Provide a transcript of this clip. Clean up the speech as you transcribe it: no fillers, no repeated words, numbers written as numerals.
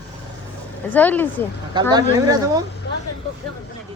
જોઈ લીધી. કાલ ગાડી નવરા છો?